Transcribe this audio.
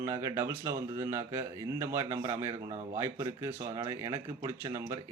டபுள்ஸில் வந்ததுனாக்க இந்த மாதிரி நம்பர் அமையிறதுக்கு உண்டான வாய்ப்பு இருக்குது. ஸோ அதனால் எனக்கு பிடிச்ச நம்பர்.